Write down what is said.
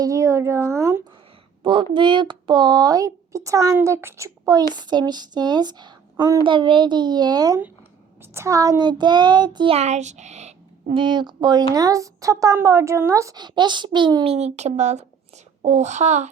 Veriyorum. Bu büyük boy. Bir tane de küçük boy istemiştiniz. Onu da vereyim. Bir tane de diğer büyük boyunuz. Toplam borcunuz 5000 mini kibble. Oha.